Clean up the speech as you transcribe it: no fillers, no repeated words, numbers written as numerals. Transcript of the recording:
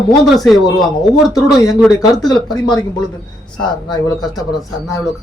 மோந்திரம் செய்ய வருவாங்க. ஒவ்வொருத்தரோடும் எங்களுடைய கருத்துக்களை பரிமாறிக்கும் பொழுது, சார் நான் இவ்வளோ கஷ்டப்படுறேன் சார், நான் இவ்வளோ.